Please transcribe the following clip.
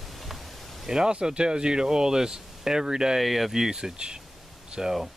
It also tells you to oil this every day of usage. So.